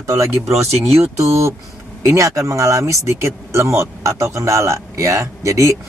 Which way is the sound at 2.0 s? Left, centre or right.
Right.